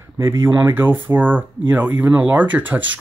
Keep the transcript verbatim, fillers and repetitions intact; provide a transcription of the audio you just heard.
Maybe you want to go for, you know, even a larger touch